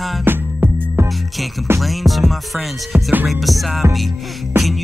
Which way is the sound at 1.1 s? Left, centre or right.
Centre.